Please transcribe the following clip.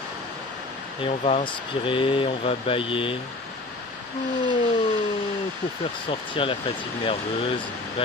Et on va inspirer, on va bâiller pour faire sortir la fatigue nerveuse.